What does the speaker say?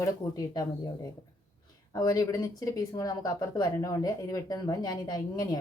കൂട്ടിയിട്ടാൽ മതി അവിടേക്ക്. അതുപോലെ ഇവിടെ നിന്ന് ഇച്ചിരി പീസും കൂടെ നമുക്ക് അപ്പുറത്ത് വരേണ്ടതുകൊണ്ട് ഇത് വെട്ടുമ്പോൾ ഞാനിത് ഇങ്ങനെയാണ്.